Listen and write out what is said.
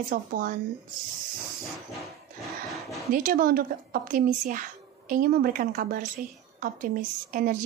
Ace of Wands. Dia coba untuk optimis ya, ingin memberikan kabar sih, optimis, energi.